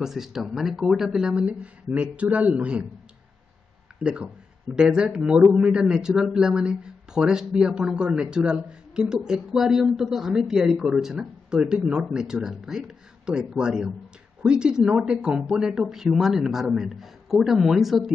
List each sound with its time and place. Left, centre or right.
0.0 s a man's voice: centre
4.0 s a man's voice: centre